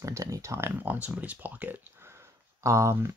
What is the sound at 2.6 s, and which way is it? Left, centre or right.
Speech, right.